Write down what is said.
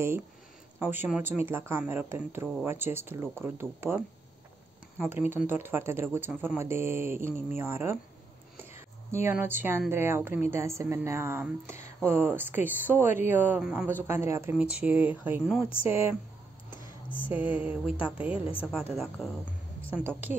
Au și mulțumit la cameră pentru acest lucru după. Au primit un tort foarte drăguț în formă de inimioară. Ionuț și Andreea au primit de asemenea scrisori. Am văzut că Andreea a primit și hăinuțe. Se uita pe ele să vadă dacă sunt ok.